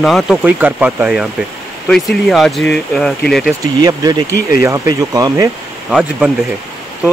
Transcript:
ना तो कोई कर पाता है यहाँ पे। तो इसीलिए आज की लेटेस्ट ये अपडेट है कि यहाँ पे जो काम है आज बंद है। तो।